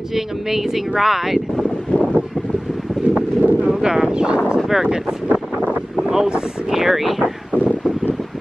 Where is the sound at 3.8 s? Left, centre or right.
Right.